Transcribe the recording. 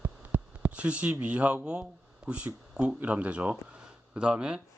72하고 99 이러면 되죠. 그 다음에